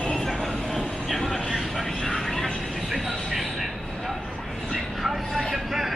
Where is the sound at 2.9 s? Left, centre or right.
Centre.